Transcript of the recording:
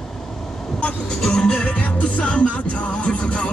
Under ett och samma tak. Tusentals.